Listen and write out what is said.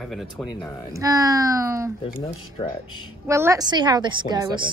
And a 29. Oh. There's no stretch. Well, let's see how this goes.